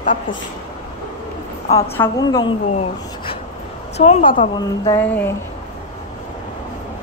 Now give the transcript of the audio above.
따뜻. 아, 자궁경부 처음 받아보는데.